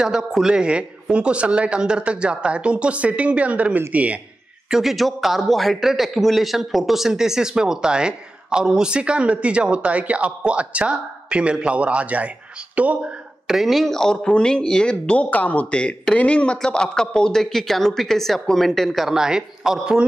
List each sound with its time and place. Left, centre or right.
0.0 s a man's voice: centre
0.6 s speech: right
4.6 s a man's voice: centre; by 13.0 s right
13.5 s speech: centre; by 15.2 s left
15.2 s speech: left
15.7 s speech: left
16.6 s speech: centre
19.0 s a man's voice: centre